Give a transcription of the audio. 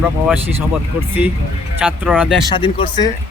আমরা প্রবাসী শপথ করছি, ছাত্ররা দেশ স্বাধীন করছে।